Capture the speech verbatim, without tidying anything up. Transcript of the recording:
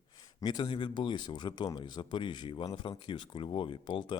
Мітинги відбулися у Житомирі, Запоріжжі, Івано-Франківську, Львові, Полтаві.